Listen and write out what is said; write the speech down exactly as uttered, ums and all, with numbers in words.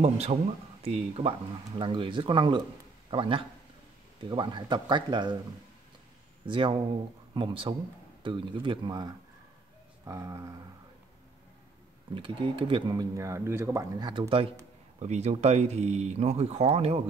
Mầm sống thì các bạn là người rất có năng lượng các bạn nhé. Thì các bạn hãy tập cách là gieo mầm sống từ những cái việc mà à, những cái cái cái việc mà mình đưa cho các bạn những hạt dâu tây. Bởi vì dâu tây thì nó hơi khó nếu mà.